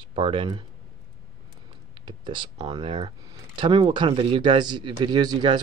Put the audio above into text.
Spartan. Get this on there. Tell me what kind of videos you guys